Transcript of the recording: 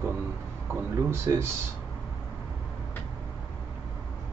Con luces.